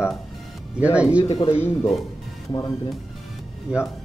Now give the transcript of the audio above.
いらないでしょ。言うてこれインド止まらんくね？いや。